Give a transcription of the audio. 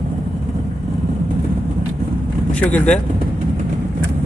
Bu şekilde.